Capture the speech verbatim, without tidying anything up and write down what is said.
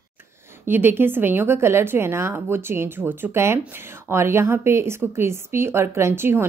ये देखें, सेवइयों का कलर जो है ना वो चेंज हो चुका है और यहाँ पे इसको क्रिस्पी और क्रंची होने।